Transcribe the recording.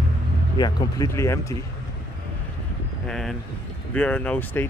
Yeah, completely empty. And we are now